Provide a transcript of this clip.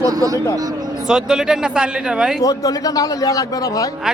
14 litre. 14 litre না 4 litre ভাই? 14 litre না হলে নেওয়া লাগবে না ভাই।